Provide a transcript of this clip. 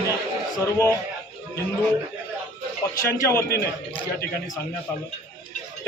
सर्व हिंदू पक्षांच्या वतीने या ठिकाणी सांगण्यात आलं.